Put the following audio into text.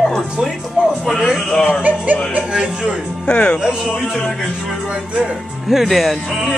Clean the motherfucker. Hey, Junior. Who? That's who we took a picture with right there. Who did?